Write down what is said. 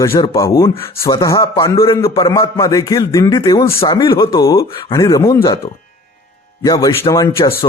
गजर पाहून स्वतः पांडुरंग परमात्मा देखील दिंडीत येऊन सामील होतो आणि रमून जातो. या वैष्णवांच्या.